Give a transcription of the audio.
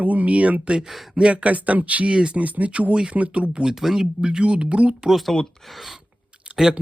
Аргументи, ні якась там чесність, нічого їх не турбує. Вони льють бруд просто от як.